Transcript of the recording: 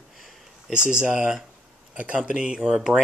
This is a company or a brand.